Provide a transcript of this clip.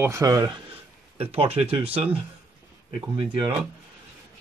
För ett par 3 tusen. Det kommer vi inte göra.